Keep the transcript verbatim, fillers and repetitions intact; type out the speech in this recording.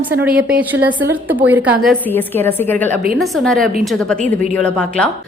சாம்சனுடைய பேச்சுல சிலிர்த்து போயிருக்காங்க சிஎஸ்கே ரசிகர்கள். அப்படின்னு சொன்னாரு அப்படின்றத பத்தி இந்த வீடியோல பார்க்கலாம்.